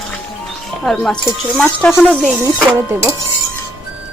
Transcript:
আর মাছের ঝোল। মাছটা এখনও দিইনি, পরে দেবো।